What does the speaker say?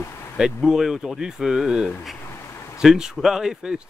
Être bourré autour du feu. C'est une soirée festive.